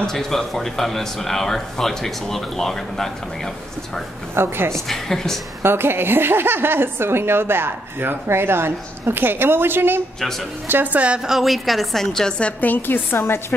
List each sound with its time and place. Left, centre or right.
0.0 s speech: centre
4.4 s speech: right
4.7 s speech: centre
5.6 s speech: right
10.7 s a woman's voice: right
11.2 s a woman's voice: centre
12.5 s a woman's voice: left
13.2 s a woman's voice: left